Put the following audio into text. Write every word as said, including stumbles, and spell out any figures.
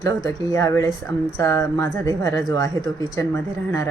होतं की यावेळेस आमचा माझा देव्हारा जो आहे तो किचनमध्ये राहणार.